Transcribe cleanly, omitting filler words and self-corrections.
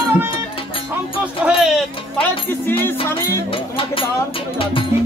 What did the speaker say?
সন্তুষ্ট হয়ে কয়েকটি চিজ আমি তোমাকে দান করে যাচ্ছি।